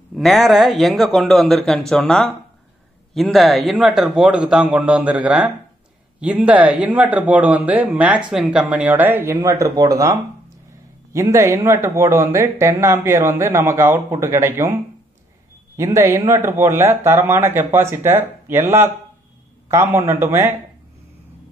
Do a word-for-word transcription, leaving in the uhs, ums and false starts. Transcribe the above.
நேராக எங்கே கொண்டு வந்திருக்கேன்னு சொன்னால் இந்த இன்வெர்டர் போர்டுக்கு தான் கொண்டு வந்திருக்கிறேன். இந்த இன்வெர்டர் போர்டு வந்து மேக்ஸ்வின் கம்பெனியோட இன்வெர்டர் போர்டு தான். இந்த இன்வெர்டர் போர்டு வந்து டென் ஆம்பியர் வந்து நமக்கு அவுட்புட்டு கிடைக்கும். இந்த இன்வெர்டர் போர்டில் தரமான கெப்பாசிட்டர் எல்லா காம்போனண்ட்டுமே.